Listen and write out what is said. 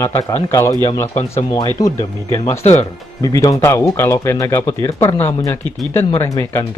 Mengatakan kalau ia melakukan semua itu demi Grandmaster. Bibidong tahu kalau klan Naga Petir pernah menyakiti dan meremehkan.